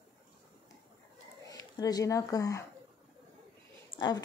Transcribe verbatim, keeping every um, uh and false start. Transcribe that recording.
Regina कह।